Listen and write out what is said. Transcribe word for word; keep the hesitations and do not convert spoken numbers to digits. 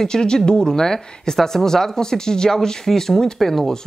Sentido de duro, né? Está sendo usado com o sentido de algo difícil, muito penoso.